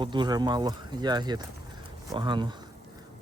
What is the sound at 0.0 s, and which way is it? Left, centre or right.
Speech, centre.